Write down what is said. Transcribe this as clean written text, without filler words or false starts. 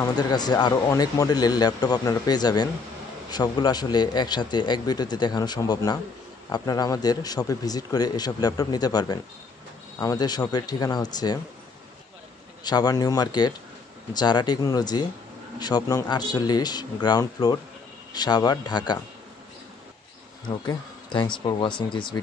আমাদের কাছে আরও অনেক মডেলের ল্যাপটপ আপনারা পেয়ে যাবেন। সবগুলো আসলে একসাথে এক ভিডিওতে দেখানো সম্ভব না। আপনারা আমাদের শপে ভিজিট করে এসব ল্যাপটপ নিতে পারবেন। আমাদের শপের ঠিকানা হচ্ছে Savar new market, Zara technology, shop নং 48, ground floor, Savar, Dhaka. Okay, thanks for watching this video.